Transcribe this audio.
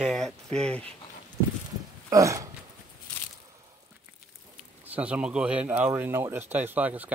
Catfish. Since I'm gonna go ahead and I already know what this tastes like. It's got